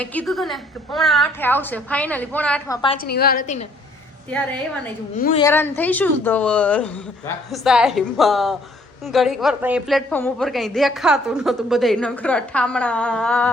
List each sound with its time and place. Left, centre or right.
0.0 s a woman's voice: centre
2.9 s a woman's voice: left
5.3 s a woman's voice: centre